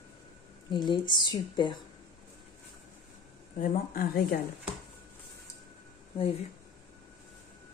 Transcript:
Il est super. Vraiment un régal. Vous avez vu?